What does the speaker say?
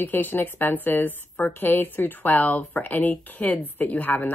Education expenses for K through 12 for any kids that you have in the